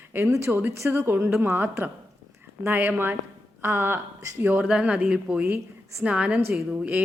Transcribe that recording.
എന്ന് ചോദിച്ചത് കൊണ്ട് മാത്രം നയമാൻ ആ യോർദാൻ നദിയിൽ പോയി സ്നാനം ചെയ്തു.